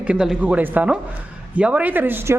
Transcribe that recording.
కింద లింక్ కూడా ఇస్తాను. ఎవరైతే రిజిస్టర్